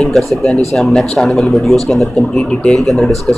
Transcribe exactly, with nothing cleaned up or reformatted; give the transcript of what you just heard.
कर सकते हैं, जिसे हम नेक्स्ट आने वाली वीडियोस के अंदर कंप्लीट डिटेल के अंदर डिस्कस।